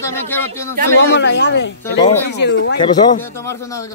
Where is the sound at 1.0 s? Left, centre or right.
Left.